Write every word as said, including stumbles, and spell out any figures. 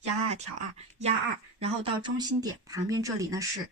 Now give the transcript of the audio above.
压二挑二，压二，然后到中心点旁边这里呢是。